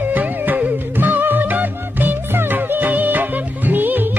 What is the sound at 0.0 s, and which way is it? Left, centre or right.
Music, right.